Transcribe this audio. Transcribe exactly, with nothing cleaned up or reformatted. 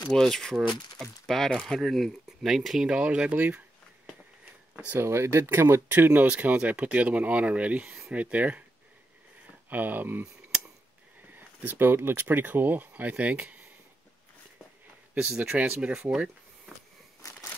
Was for about a hundred nineteen dollars, I believe. So it did come with two nose cones. I put the other one on already, right there. Um, this boat looks pretty cool, I think. This is the transmitter for it.